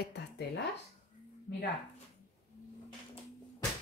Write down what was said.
Estas telas. Mirad.